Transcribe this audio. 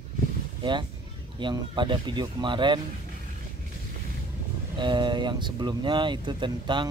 Ya, yang pada video kemarin yang sebelumnya itu tentang